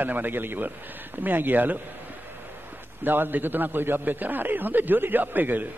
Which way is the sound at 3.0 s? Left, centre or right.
Right.